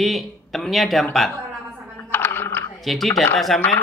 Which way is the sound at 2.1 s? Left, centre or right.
Left.